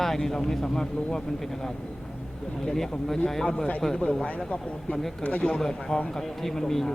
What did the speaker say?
นี่เราไม่สามารถรู้ว่ามันเป็นอะไร ทีนี้ผมก็ใช้ระเบิดเปิดดู มันก็เกิดระเบิดพร้อมกับที่มันมีอยู่